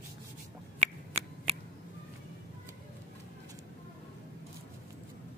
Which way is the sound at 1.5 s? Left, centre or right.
Right.